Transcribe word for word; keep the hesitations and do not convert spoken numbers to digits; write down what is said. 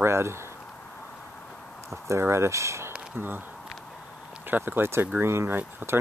Red. Up there, reddish. And the traffic lights are green right now. Turning.